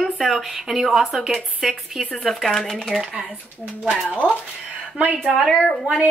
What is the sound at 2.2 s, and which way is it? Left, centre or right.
Speech, centre.